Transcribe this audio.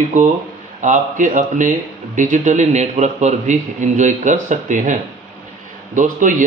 को आपके अपने डिजिटली नेटवर्क पर भी एंजॉय कर सकते हैं। दोस्तों।